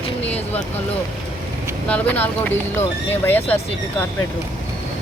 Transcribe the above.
పశ్చిమ నియోజకవర్గంలో 44వ డివిజన్లో నేను వైఎస్ఆర్సీపీ కార్పొరేటరు.